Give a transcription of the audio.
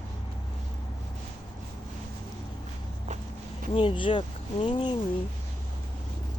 Ні, Джек, ні, ні, ні.